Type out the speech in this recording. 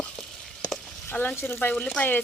అల్లం చిన్నపాయ ఉల్లిపాయ.